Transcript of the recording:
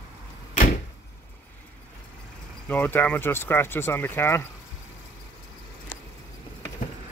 No damage or scratches on the car.